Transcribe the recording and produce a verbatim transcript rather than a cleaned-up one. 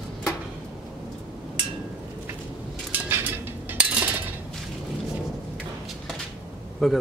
Look at